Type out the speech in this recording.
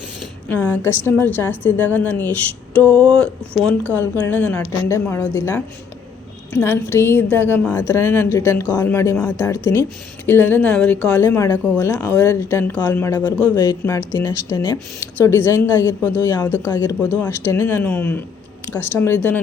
Customer ಜಾಸ್ತಿ ಇದ್ದಾಗ ನಾನು ಎಷ್ಟೋ ಫೋನ್ ಕಾಲ್ಗಳನ್ನ ನಾನು ಅಟೆಂಡೇ ಮಾಡೋದಿಲ್ಲ. ನಾನು ಫ್ರೀ ಇದ್ದಾಗ ಮಾತ್ರನೇ ನಾನು ರಿಟರ್ನ್ ಕಾಲ್ ಮಾಡಿ ಮಾತಾಡ್ತೀನಿ. ಇಲ್ಲಾಂದರೆ ನಾನು ಅವ್ರಿಗೆ ಕಾಲೇ ಮಾಡೋಕ್ಕೋಗಲ್ಲ, ಅವರೇ ರಿಟರ್ನ್ ಕಾಲ್ ಮಾಡೋವರೆಗೂ ವೆಯ್ಟ್ ಮಾಡ್ತೀನಿ ಅಷ್ಟೇ. ಸೊ ಡಿಸೈನ್ಗಾಗಿರ್ಬೋದು, ಯಾವುದಕ್ಕಾಗಿರ್ಬೋದು ಅಷ್ಟೇ, ನಾನು ಕಸ್ಟಮರ್ ಇದ್ದಾಗ.